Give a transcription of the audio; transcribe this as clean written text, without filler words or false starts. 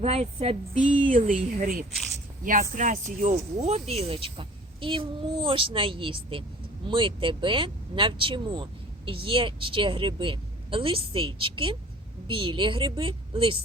Називається білий гриб. Якраз його, білочка, і можна їсти. Ми тебе навчимо. Є ще гриби лисички, білі гриби, лисички.